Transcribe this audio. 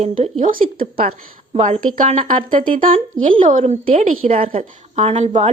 என்று யோசித்துப்பார். வாழ்க்கைக்கான அர்த்தத்தை தான் எல்லோரும் தேடுகிறார்கள். ஆனால்